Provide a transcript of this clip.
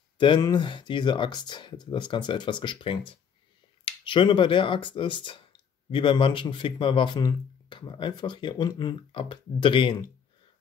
Denn diese Axt hätte das Ganze etwas gesprengt. Schöne bei der Axt ist, wie bei manchen Figma-Waffen, kann man einfach hier unten abdrehen.